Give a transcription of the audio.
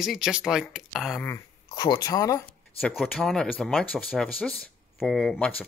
Just like Cortana. So Cortana is the Microsoft services for Microsoft.